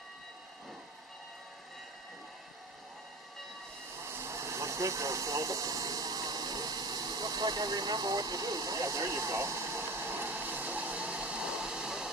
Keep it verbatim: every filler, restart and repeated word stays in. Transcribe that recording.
Looks good there, Phil. Looks like I remember what to do. Yeah, there you go.